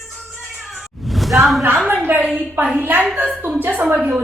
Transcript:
राम राम मंडळी, पहिल्यांदाच तुमच्या समोर घेऊन.